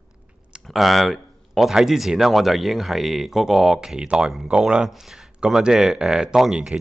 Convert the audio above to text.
我睇之前呢，我就已經係嗰個期待唔高啦。咁啊，即係當然其。